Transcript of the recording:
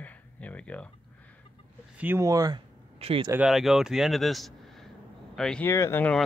Here we go. A few more trees. I gotta go to the end of this right here, and I'm gonna run.